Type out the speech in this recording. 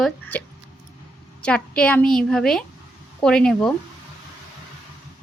চারটে আমি এইভাবে করে নেব।